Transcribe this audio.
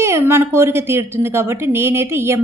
మన కోరిక తీరుతుంది. కాబట్టి నేనైతే ఈ